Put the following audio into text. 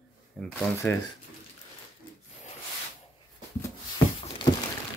Entonces.